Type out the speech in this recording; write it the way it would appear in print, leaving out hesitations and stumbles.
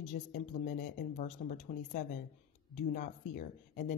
Just implemented in verse number 27, do not fear. And then